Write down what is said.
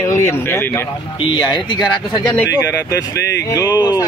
Felin ya. Iya, ini 300 saja nego. 300 nego.